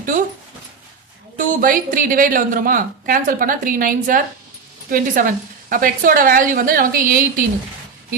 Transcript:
2 2 by 3 டிவைடில் வந்துருமா? Cancel பண்ணால் 3 9 are 27. அப்போ எக்ஸோட வேல்யூ வந்து நமக்கு 18.